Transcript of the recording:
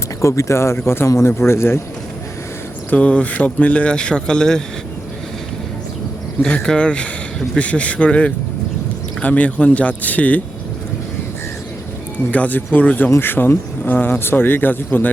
কবিতার কথা মনে পড়ে যায়। তো সব মিলে আজ সকালে ঢাকার, বিশেষ করে আমি এখন যাচ্ছি গাজীপুর জংশন, সরি গাজীপুর না,